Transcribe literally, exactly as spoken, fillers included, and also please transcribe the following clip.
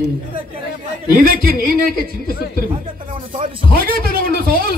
ಇದಕ್ಕೆ ನೀನೇಕೆ ಚಿಂತಿಸುತ್ತಿರುವೆ? ಹಗೆತನವನ್ನು ಸಾಧಿಸು. ಹಗೆತನವನ್ನು.